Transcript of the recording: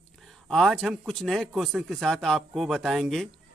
आज हम कुछ नए क्वेश्चन के साथ आपको बताएंगे।